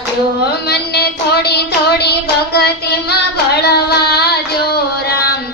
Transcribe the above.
જો મને થોડી થોડી ભગતીમાં ભળવા જો રામ.